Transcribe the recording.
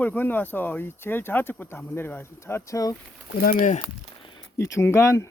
건너와서 이 제일 좌측부터 한번 내려가겠습니다. 좌측, 그 다음에 이 중간.